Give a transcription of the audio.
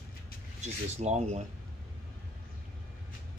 which is this long one.